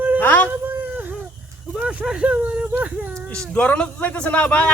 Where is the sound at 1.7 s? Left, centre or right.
Centre.